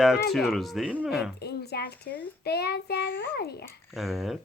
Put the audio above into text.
İnceltiyoruz, değil mi? Evet, inceltiyoruz. Beyaz yer var ya. Evet.